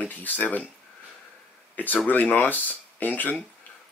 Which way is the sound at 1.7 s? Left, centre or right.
Left.